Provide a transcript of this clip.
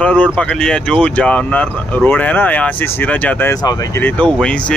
Road पकड़ लिया, जो जामनर रोड है ना, यहाँ से सीधा जाता है सावदा के लिए, तो वहीं से।